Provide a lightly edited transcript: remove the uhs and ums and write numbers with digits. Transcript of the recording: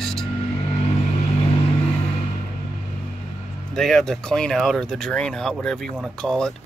They had the clean out or the drain out, whatever you want to call it.